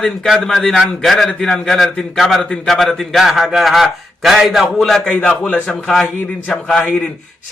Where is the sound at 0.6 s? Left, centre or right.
Centre.